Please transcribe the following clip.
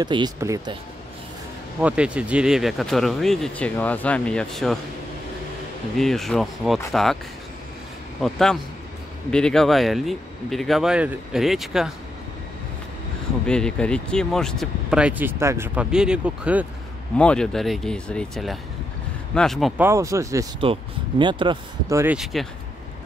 Это есть плиты. Вот эти деревья, которые вы видите, глазами я все вижу вот так. Вот там береговая речка. У берега реки можете пройтись также по берегу к морю, дорогие зрители. Нажму паузу, здесь 100 метров до речки.